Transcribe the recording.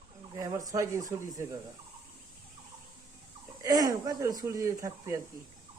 আমার 6 দিন ছুটি দিয়েছে কাকা, ওখানে ছুটি দিয়ে থাকতে আর কি।